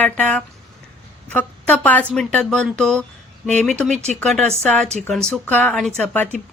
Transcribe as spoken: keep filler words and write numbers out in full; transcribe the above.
पराठा फक्त पाच मिनिटात बनतो. नेहमी तुम्ही चिकन रस्सा, चिकन सुका आणि चपाती.